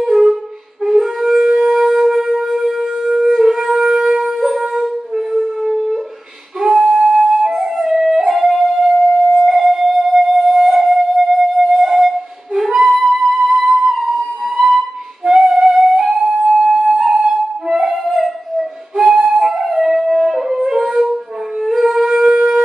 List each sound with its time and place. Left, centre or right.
0.0 s wind instrument: centre
6.9 s flute: centre
8.3 s music: centre
13.8 s flute: centre
15.2 s music: centre
16.5 s flute: centre
20.5 s wind instrument: centre
21.5 s music: centre